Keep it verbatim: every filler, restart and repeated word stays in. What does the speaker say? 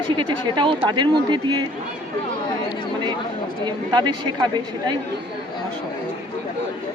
শিখেছে সেটাও তাদের মধ্যে দিয়ে মানে তাদের শেখাবে, সেটাই আমার স্বপ্ন।